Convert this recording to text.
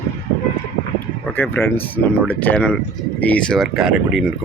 Okay friends, நம்மளோட channel Ishwar காரைக்குடின்னு இருக்கும்.